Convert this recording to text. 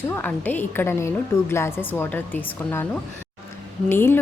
అంటే ఇక్కడ నేను 2 గ్లాసెస్ వాటర్ తీసుకున్నాను. నీళ్ళు.